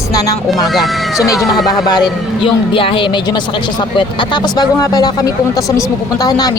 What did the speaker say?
Na ng umaga. So medyo mahaba-haba rin yung biyahe, medyo masakit siya sa puwet. At tapos bago nga pala kami pumunta sa mismo pupuntahan namin,